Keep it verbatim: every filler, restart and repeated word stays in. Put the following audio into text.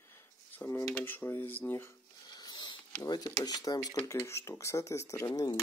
Самый большой из них. Давайте посчитаем, сколько их штук. С этой стороны.